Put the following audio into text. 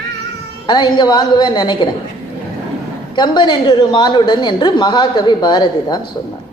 ஆனால் இங்கே வாங்குவேன்னு நினைக்கிறேன். கம்பன் என்றொரு மானுடன் என்று மகாகவி பாரதி தான் சொன்னார்.